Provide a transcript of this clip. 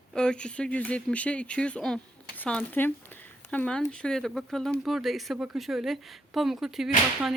Ölçüsü 170'e 210 santim. Hemen şuraya da bakalım. Burada ise bakın şöyle pamuklu TV battaniye.